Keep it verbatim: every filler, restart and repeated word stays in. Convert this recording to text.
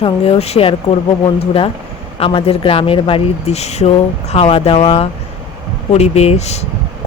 সঙ্গেও শেয়ার করব বন্ধুরা, আমাদের গ্রামের বাড়ির দৃশ্য, খাওয়া দাওয়া, পরিবেশ।